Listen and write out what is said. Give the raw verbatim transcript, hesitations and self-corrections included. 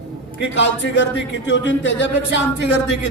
की कालची गर्दी किती होती आणि त्याच्यापेक्षा आमची गर्दी किती.